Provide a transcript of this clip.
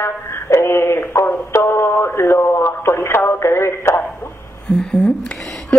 Con todo lo actualizado que debe estar, ¿no?